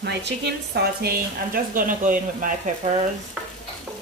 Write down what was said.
My chicken sauteing, I'm just gonna go in with my peppers.